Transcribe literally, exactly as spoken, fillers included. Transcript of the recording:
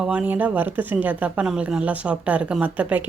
வாணியண்டா வறுத்து செஞ்சால் தாப்பா நம்மளுக்கு நல்லா சாஃப்டாக இருக்குது. மற்ற பேக்கெட்.